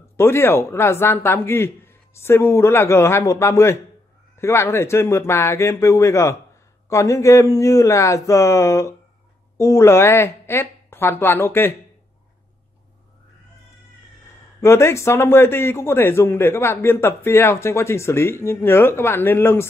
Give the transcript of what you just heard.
Tối thiểu đó là RAM 8GB, CPU đó là G2130. Thì các bạn có thể chơi mượt mà game PUBG. Còn những game như là GULE S hoàn toàn ok. GTX 650 Ti cũng có thể dùng để các bạn biên tập video trong quá trình xử lý, nhưng nhớ các bạn nên nâng.